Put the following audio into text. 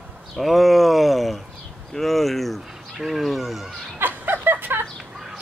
Ah, get out of here. Ah.